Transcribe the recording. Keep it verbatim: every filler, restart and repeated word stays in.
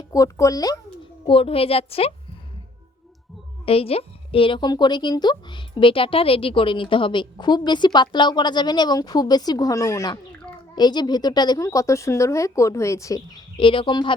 Coat করলে coat হয়ে যাচ্ছে। এই যে এরকম করে কিন্তু বেটারটা রেডি করে নিতে হবে। খুব বেশি পাতলাও করা যাবে না এবং খুব বেশি ঘনও না। এই যে ভেতরটা দেখুন কত সুন্দর হয়ে কোট হয়েছে। এরকমভাবে।